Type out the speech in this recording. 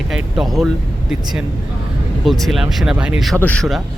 এলাকায় টহল দিচ্ছেন বলছিলাম সেনাবাহিনীর সদস্যরা।